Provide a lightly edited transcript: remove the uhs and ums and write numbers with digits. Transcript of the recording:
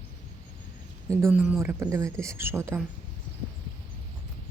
Йду на море подивитися, що там.